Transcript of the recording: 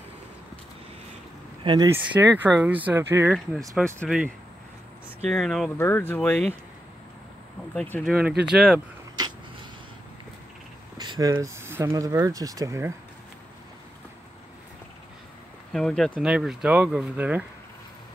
And these scarecrows up here, they're supposed to be scaring all the birds away. I don't think they're doing a good job, because some of the birds are still here. And we got the neighbor's dog over there.